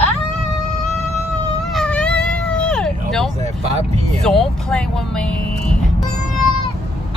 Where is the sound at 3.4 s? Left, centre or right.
Centre.